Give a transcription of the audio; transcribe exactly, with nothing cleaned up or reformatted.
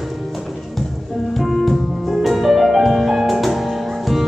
(no speech)